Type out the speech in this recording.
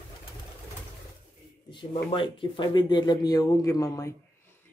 Dice: mamma, che fai vedere le mie unghie, mamma.